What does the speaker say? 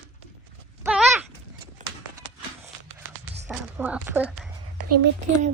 Sa apă. Trimite.